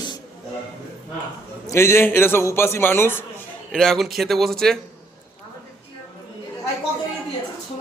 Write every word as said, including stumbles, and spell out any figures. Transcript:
এই যে এরা সব উপাসী মানুষ, এরা এখন খেতে বসেছে। কত।